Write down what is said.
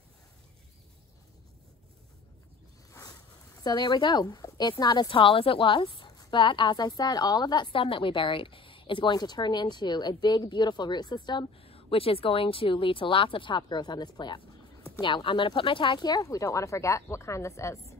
So there we go. It's not as tall as it was, but as I said, all of that stem that we buried is going to turn into a big, beautiful root system, which is going to lead to lots of top growth on this plant. Now, I'm going to put my tag here. We don't want to forget what kind this is.